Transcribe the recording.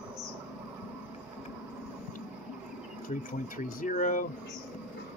3.30.